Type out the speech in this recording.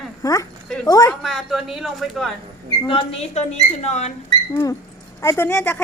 ฮะ ตื่น โอ้ย เช้ามาตัวนี้ลงไปก่อน ตอนนี้ตัวนี้คือนอน ไอตัวเนี้ยจะ